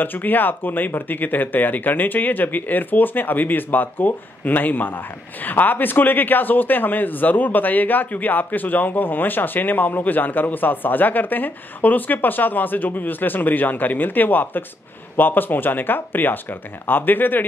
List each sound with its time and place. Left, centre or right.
0.0 s speech: left